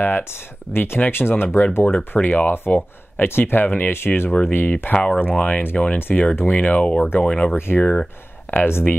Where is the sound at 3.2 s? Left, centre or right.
Left.